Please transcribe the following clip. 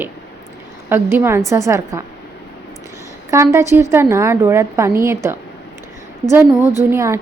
अगदी माणसासारखा. कांदा चिरताना डोळ्यात पाणी येतं, जणू जुनी.